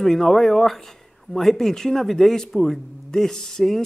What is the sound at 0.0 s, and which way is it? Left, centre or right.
Speech, centre.